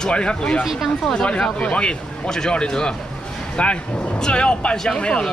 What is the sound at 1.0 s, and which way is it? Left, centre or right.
Speech, left.